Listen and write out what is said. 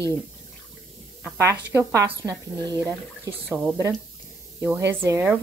A parte que eu passo na peneira, que sobra, eu reservo.